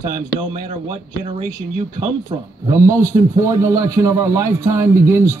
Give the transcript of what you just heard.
Times, no matter what generation you come from. The most important election of our lifetime begins.